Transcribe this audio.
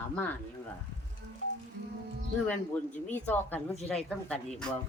มานี่ว่า คือแม่นบุญสิมีต่อกัน มันสิได้นำกันอีกบ่